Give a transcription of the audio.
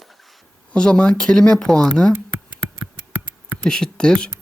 O zaman kelime puanı eşittir.